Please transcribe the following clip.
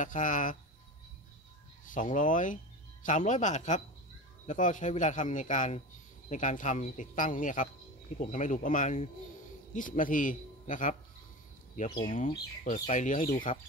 ราคา 200 300 บาทครับ แล้วก็ใช้เวลาทำในการทำติดตั้งเนี่ยครับ ที่ผมทำให้ดูประมาณ 20 นาทีนะครับ เดี๋ยวผมเปิดไฟเลี้ยวให้ดูครับ